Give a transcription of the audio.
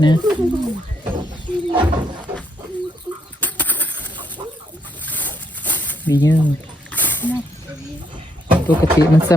นะ ดีเยอะ ปกติมัน